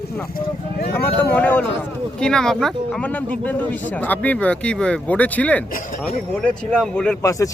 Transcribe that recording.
না, আমার তো মনে হলো না। কি নাম আপনার? আমার নাম দিব্যেন্দু বিশ্বাস। আপনি কি বোর্ডে ছিলেন? আমি বোর্ডে ছিলাম, বোর্ডের পাশে।